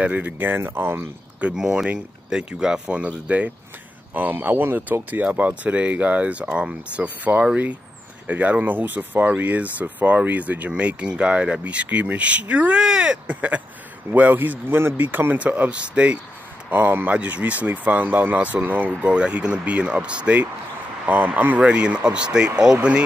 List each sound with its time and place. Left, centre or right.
0.0 s speech: centre
1.4 s speech: centre
16.7 s speech: right
21.5 s speech: centre